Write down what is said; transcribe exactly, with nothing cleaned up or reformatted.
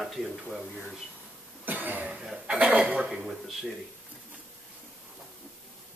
ten, twelve years uh, at, working with the city.